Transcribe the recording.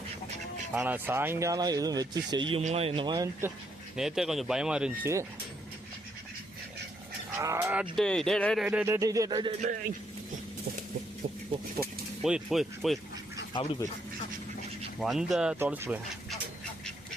ஆனால் சாயங்காலம் எதுவும் வச்சு செய்யுமா என்னமான்ட்டு நேற்றே கொஞ்சம் பயமாக இருந்துச்சு. டேய் டேய் டேய் டேய் டேய் டேய் டேய் டேய் டேய். போ, போ, போயிரு போயிரு போயிரு, அப்படி போயிரு. வந்த தொலைச்சு போடுவேன்.